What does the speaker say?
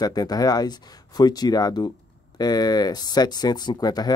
R$ 70, foi tirado R$ 750.